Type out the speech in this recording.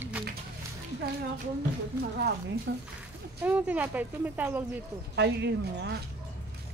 Kaya ako marami. Anong tinapay ito? May tawag dito. Ay, yun nga.